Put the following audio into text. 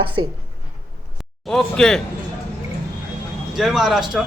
असेल. ओके. जय महाराष्ट्र.